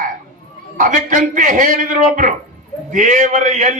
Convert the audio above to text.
ಅದಕ್ಕಂತೆ ಹೇಳಿದ್ರು ಒಬ್ರು, ದೇವರ ಎಲ್ಲಿ.